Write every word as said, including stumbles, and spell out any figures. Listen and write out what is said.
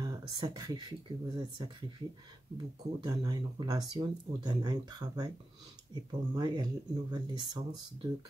Sacrifié, que vous êtes sacrifié beaucoup dans une relation ou dans un travail. Et pour moi, il y a une nouvelle naissance de.